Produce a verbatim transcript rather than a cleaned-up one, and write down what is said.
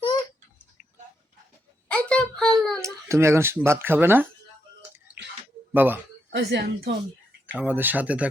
এটা ভালো না। তুমি এখন ভাত খাবে না বাবা? আমাদের সাথে থাক।